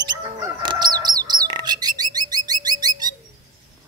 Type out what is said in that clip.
(no speech)